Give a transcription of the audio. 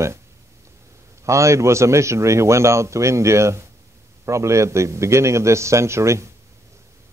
Hyde was a missionary who went out to India probably at the beginning of this century.